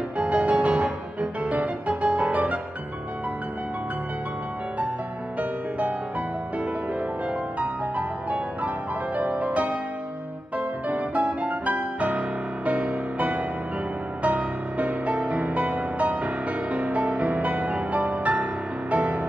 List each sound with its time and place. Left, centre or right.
0.2 s music: right
5.4 s music: right
7.5 s music: right
10.9 s music: right